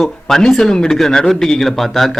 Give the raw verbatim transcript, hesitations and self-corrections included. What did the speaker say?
பன்னீர்செல்வம் எடுக்கிற நடவடிக்கைகளை பார்த்தா.